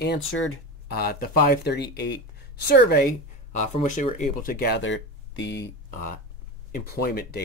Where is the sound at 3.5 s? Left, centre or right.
Centre.